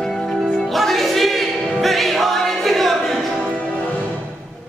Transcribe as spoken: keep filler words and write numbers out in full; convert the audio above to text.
Ateşi ve ihaneti gördük.